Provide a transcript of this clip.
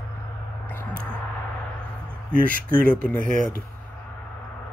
You're screwed up in the head.